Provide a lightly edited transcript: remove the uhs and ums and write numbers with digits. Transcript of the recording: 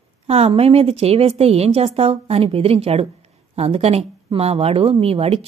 ఆ అమ్మాయి మీద చేయి వేస్తే ఏం చేస్తావ్ అని బెదిరించాడు. అందుకనే మా వాడు మీ వాడి.